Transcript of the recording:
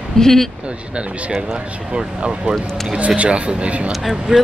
Told you nothing to be scared about. Just record. I'll record. You can switch it off with me if you want. I really.